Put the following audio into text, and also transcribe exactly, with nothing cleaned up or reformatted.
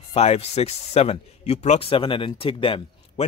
five, six, seven. You pluck seven and then take them. When